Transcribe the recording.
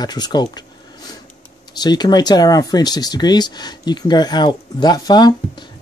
Actual sculpt. So you can rotate around 360 degrees. You can go out that far.